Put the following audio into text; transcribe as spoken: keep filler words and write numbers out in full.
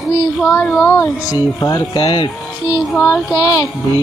B for ball. C for cat. C for cat. D.